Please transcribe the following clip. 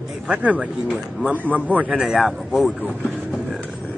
Pa tõe ba kɩng wɛ, mam bõosã na yaaba pa woto.